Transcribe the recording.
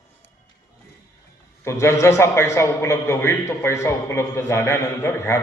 तो जसजसा पैसा उपलब्ध होईल, तो पैसा उपलब्ध झाल्यानंतर ह्या.